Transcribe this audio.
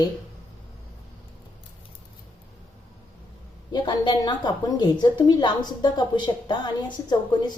या कांद्यांना कापून घ्यायचं. तुम्ही लांब सुद्धा कापू शकता आणि असं चौकोनी.